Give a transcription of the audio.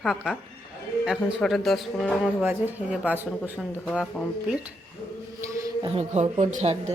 ফাঁকা। এখন 6টা 10-15 মতো বাজে। এই যে বাসন কোসন ধোয়া কমপ্লিট, এখন ঘর পর ঝাড়।